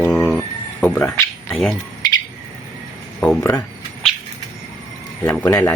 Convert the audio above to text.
Obra. Ayan. Obra. Alam ko na.